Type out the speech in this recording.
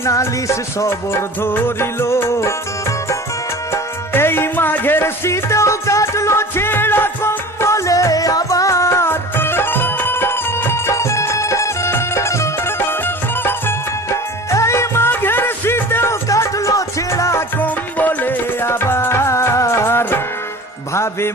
নালিশ সবর ধরিল। এই মাঘের শীতেও কাটলো ছেঁড়া কম্বলে আবার। এই মাঘের শীতেও কাটলো ছেঁড়া কম্বলে আবার। ভাবে।